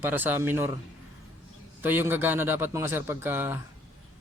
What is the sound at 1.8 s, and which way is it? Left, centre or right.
Speech, centre.